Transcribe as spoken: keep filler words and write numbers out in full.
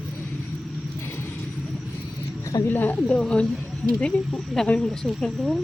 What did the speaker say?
Sa kabila doon. Hindi, ang daming basura doon.